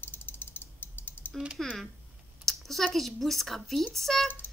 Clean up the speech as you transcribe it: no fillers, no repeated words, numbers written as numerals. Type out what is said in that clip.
To są jakieś błyskawice?